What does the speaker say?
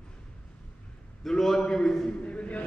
The Lord be with you.